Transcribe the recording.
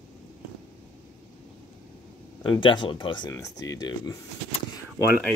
I'm definitely posting this to YouTube. One, I